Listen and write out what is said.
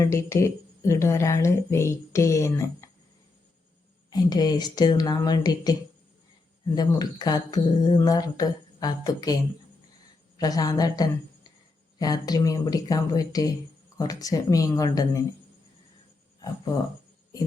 വേണ്ടിയിട്ട് ഇവിടെ ഒരാൾ വെയിറ്റ് ചെയ്യുന്നു. അതിന്റെ വേസ്റ്റ് തിന്നാൻ വേണ്ടിയിട്ട് എന്താ മുറിക്കാത്തെന്ന് പറഞ്ഞിട്ട് കാത്തുക്കേന്ന്. പ്രശാന്തേട്ടൻ രാത്രി മീൻ പിടിക്കാൻ പോയിട്ട് കുറച്ച് മീൻ കൊണ്ടുവന്നിന്. അപ്പോൾ.